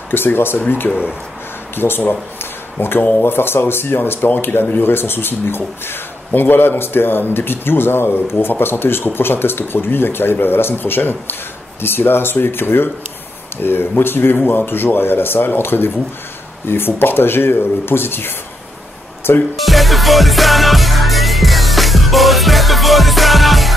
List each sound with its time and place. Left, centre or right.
0.1 s speech: left
1.8 s speech: left
19.5 s music: centre